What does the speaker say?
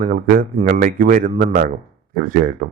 നിങ്ങളിലേക്ക് വരുന്നുണ്ടാകും തീർച്ചയായിട്ടും.